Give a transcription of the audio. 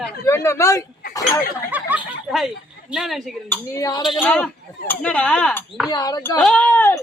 என்ன மாதிரி? ஏய், என்ன நினைச்சுக்கிறீங்க? நீ அடக்கணும். என்னடா? நீ அடக்கம். ஏய்!